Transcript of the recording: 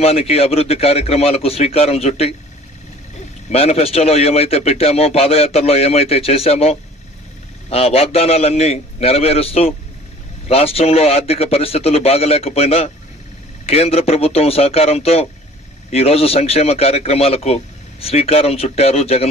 అభివృద్ధి కార్యక్రమాలకు శ్రీకారం చుట్టి మేనిఫెస్టోలో ఏమైతే పెట్టామో, పాదయాత్రలో ఏమైతే చేశామో ఆ వాగ్దానాలన్నీ నెరవేరుస్తూ రాష్ట్రంలో ఆర్థిక పరిస్థితులు బాగలేకపోయినా కేంద్ర ప్రభుత్వం సహకారంతో ఈరోజు సంక్షేమ కార్యక్రమాలకు శ్రీకారం చుట్టారు జగన్.